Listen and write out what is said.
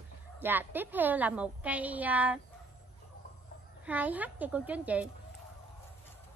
Dạ, tiếp theo là một cây 2H cho cô chú anh chị.